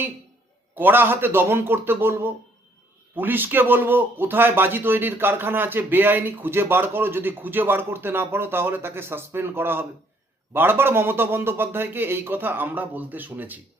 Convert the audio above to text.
কড়া হাতে দমন করতে বলবো, পুলিশকে বলবো কোথায় বাজি তৈরির কারখানা আছে বেআইনি খুঁজে বার করো, যদি খুঁজে বার করতে না পারো তাহলে তাকে সাসপেন্ড করা হবে। বারবার মমতা বন্দ্যোপাধ্যায়কে এই কথা আমরা বলতে শুনেছি।